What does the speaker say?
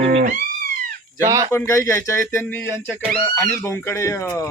तुम्ही. ज्यांना पण गाई घ्यायच्या आहे त्यांनी यांच्याकडे, अनिल भाऊंकडे.